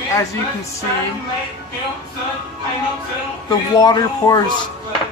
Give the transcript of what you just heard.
As you can see, the water pours.